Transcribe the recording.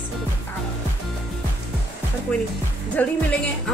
पर कोई नहीं, जल्दी मिलेंगे।